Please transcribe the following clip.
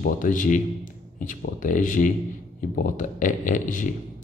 Bota G, a gente bota EG e bota EEG.